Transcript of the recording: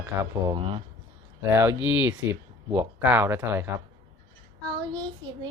ครับผม แล้ว20บวก9ได้เท่าไหร่ครับ เอา20ไป